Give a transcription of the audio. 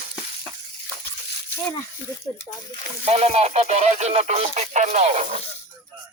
তাহলে মাছটা ধরার জন্য তুমি পিকচার নাও।